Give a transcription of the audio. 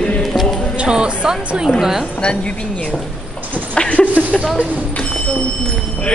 저 선수인가요? 난 유빈이에요.